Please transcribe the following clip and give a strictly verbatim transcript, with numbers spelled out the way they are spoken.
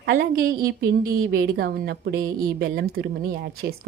అలాగే ఈ పిండి వేడిగా ఉన్నప్పుడే ఈ బెల్లం తురుముని యాడ్ చేసుకుని.